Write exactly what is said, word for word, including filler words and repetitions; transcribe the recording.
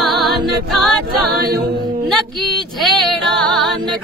नथा चाहियूं, न की झेड़ा।